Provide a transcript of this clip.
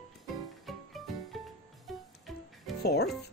Fourth,